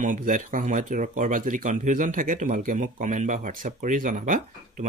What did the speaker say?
মই বুজাই থকা সময়ত ক'ৰবাত যদি কনফিউজন থাকে, তোমালোকে মোক কমেণ্ট বা হোৱাটছআপ কৰি জনাবা।